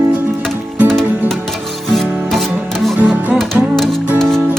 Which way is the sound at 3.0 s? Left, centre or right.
Right.